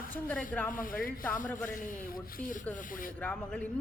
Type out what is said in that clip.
ஆற்றங்கரை கிராமங்கள், தாமிரபரணியை ஒட்டி இருக்கக்கூடிய கிராமங்கள் இன்னும்.